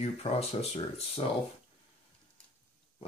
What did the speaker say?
processor itself.